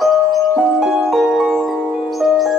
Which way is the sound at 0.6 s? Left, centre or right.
Centre.